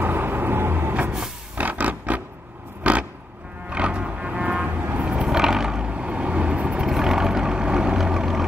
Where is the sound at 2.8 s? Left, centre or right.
Right.